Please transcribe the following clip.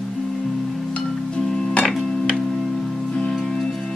(no speech)